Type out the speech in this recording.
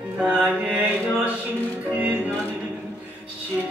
나의 여신 그녀는.